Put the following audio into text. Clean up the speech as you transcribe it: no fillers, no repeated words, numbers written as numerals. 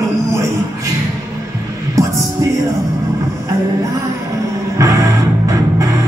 Awake, but still alive.